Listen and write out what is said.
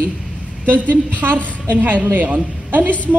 Doedd dim parch yng Nghaerleon, Ynys.